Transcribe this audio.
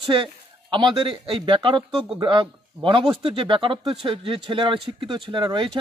আমাদের এই বেকারত্ব, বনবস্তির যে বেকারত্ব, যে ছেলেরা, শিক্ষিত ছেলেরা রয়েছে।